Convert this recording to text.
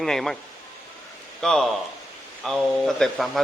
ไงมั่ง ก็เอา สเต็ป